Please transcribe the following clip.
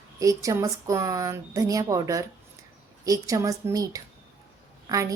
1 चम्मच धनिया पावडर, 1 चम्मच मीठ आणि.